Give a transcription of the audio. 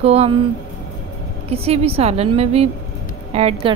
को हम किसी भी सालन में भी ऐड कर।